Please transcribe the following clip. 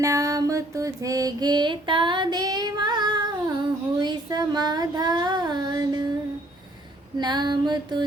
नाम तुझे घेता देवा होई समाधान, नाम.